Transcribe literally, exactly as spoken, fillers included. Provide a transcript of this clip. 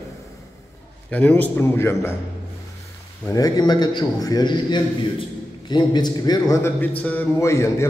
يعني وسط المجمع. وهنا كما كتشوفوا فيها جوج ديال البيوت، كاين بيت كبير وهذا بيت moyen ديال.